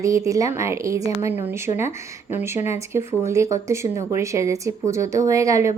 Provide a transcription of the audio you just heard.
দিয়ে দিলাম। আর এই যে আমার ননীসোনা, ননীসোনা আজকে ফুল দিয়ে কত সুন্দর করে সেজেছে। পুজো তো হয়ে গেল।